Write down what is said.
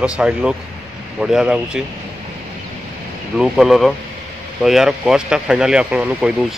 Side look ବଢ଼ିଆ ଲାଗୁଛି, blue colour. ତ ୟାର କଷ୍ଟଟା ଫାଇନାଲି ଆପଣମାନଙ୍କୁ କହିଦେଉଛି।